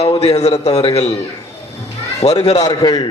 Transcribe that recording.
தாவூதி ஹஸரத் அவர்கள் வருகிறார்கள்.